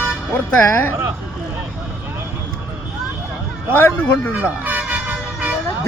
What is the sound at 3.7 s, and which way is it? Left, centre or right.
Speech, left.